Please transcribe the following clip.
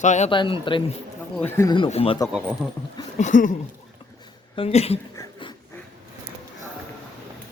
Sakay na tayo ng tren. Ako, ano, kumatok ako. Hanggang.